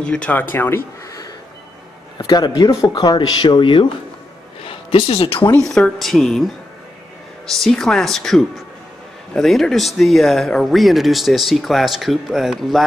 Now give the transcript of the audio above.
Utah County. I've got a beautiful car to show you. This is a 2013 C-Class Coupe. Now they introduced the, or reintroduced the C-Class Coupe.